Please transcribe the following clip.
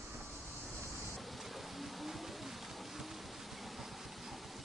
(no speech)